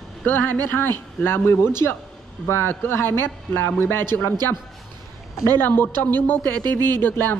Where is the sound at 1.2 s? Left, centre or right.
Left.